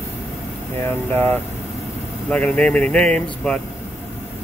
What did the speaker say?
And I'm not going to name any names, but